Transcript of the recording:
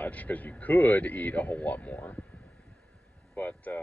Because you could eat a whole lot more. But